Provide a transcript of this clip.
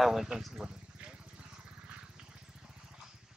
Wénten suwun.